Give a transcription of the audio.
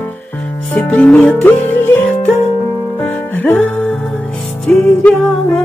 Все приметы лета растеряла.